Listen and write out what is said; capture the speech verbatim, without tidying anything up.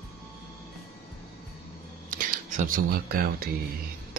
Samsung account thì.